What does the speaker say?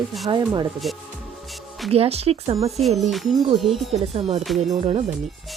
ಸಹಾಯ ಮಾಡುತ್ತದೆ. ಗ್ಯಾಸ್ಟ್ರಿಕ್ ಸಮಸ್ಯೆಯಲ್ಲಿ ಹಿಂಗು ಹೇಗೆ ಕೆಲಸ ಮಾಡುತ್ತದೆ ನೋಡೋಣ ಬನ್ನಿ.